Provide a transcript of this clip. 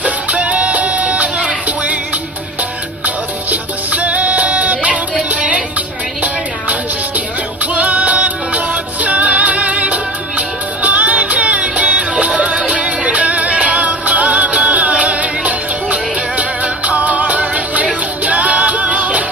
Better if we love each other The next is turning around with your one more time. 2, 3, I can't get 7, 8, 9, 10. So do flex that, okay? First position.